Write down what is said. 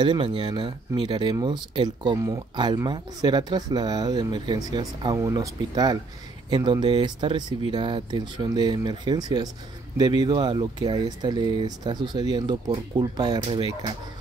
De mañana miraremos el cómo Alma será trasladada de emergencias a un hospital, en donde ésta recibirá atención de emergencias debido a lo que a ésta le está sucediendo por culpa de Rebeca.